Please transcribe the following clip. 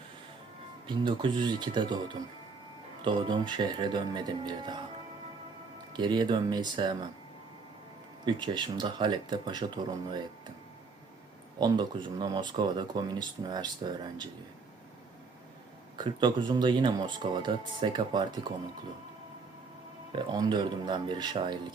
1902'de doğdum. Doğduğum şehre dönmedim bir daha. Geriye dönmeyi sevmem. 3 yaşımda Halep'te paşa torunluğu ettim. 19'umda Moskova'da komünist üniversite öğrenciliği. 49'umda yine Moskova'da Tseka Parti konukluğu. Ve 14'ümden beri şairlik.